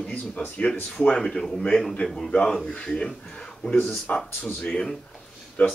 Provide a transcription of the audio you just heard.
Portugiesen passiert, ist vorher mit den Rumänen und den Bulgaren geschehen. Und es ist abzusehen, dass